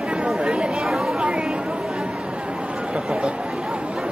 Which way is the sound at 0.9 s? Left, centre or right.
Centre.